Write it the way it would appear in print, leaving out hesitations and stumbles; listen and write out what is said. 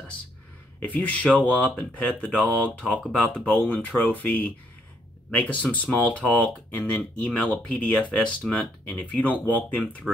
If you show up and pet the dog, talk about the bowling trophy, make us some small talk, and then email a PDF estimate, and if you don't walk them through